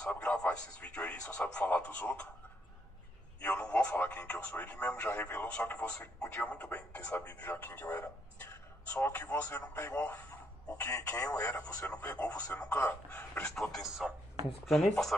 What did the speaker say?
Sabe gravar esses vídeos aí, só sabe falar dos outros. E eu não vou falar quem que eu sou. Ele mesmo já revelou, só que você podia muito bem ter sabido já quem que eu era. Só que você não pegou quem eu era, você não pegou, você nunca prestou atenção. Tá escutando isso?